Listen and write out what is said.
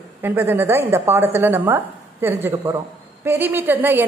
என்பதுன்னு தான் இந்த பாடத்தில் நம்ம தெரிஞ்சுக்க போகிறோம். பெரிமீட்டர்னா.